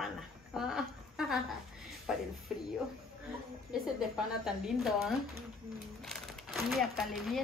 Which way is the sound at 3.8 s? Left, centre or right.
Centre.